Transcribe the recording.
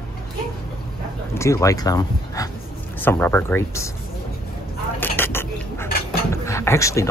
I do like them. Some rubber grapes. I actually